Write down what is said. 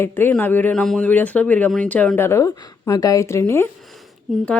గాయత్రి నా ముందు వీడియోస్లో మీరు గమనించే ఉంటారు మా గాయత్రిని. ఇంకా.